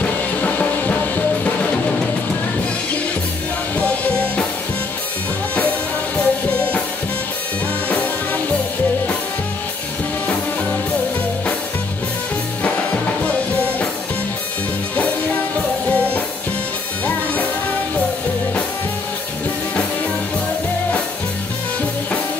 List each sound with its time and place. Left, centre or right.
0.0 s music: left
6.1 s music: centre
7.9 s music: left